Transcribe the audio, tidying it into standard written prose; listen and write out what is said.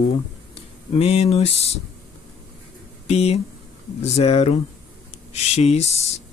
Menos pi 0 x.